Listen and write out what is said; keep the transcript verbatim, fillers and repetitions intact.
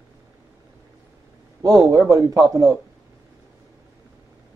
Whoa, everybody be popping up.